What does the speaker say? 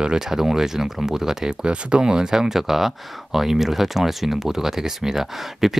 자동으로 해주는 그런 모드가 되어 있고요. 수동은 사용자가 임의로 설정할 수 있는 모드가 되겠습니다.